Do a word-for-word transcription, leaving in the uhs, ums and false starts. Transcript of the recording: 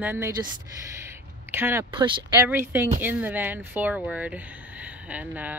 Then they just kind of push everything in the van forward, and uh,